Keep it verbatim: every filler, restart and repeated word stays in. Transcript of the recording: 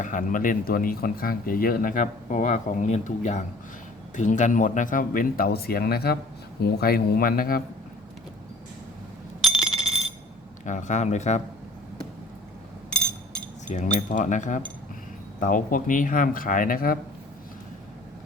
หันมาเล่นตัวนี้ค่อนข้างจะเยอะนะครับ เพราะว่าของเล่นทุกอย่าง ถึงกันหมดนะครับ เว้นเต๋าเสียงนะครับ หูใครหูมันนะครับ ข้ามเลยครับ เสียงไม่เพราะนะครับ เต๋าพวกนี้ห้ามขายนะครับ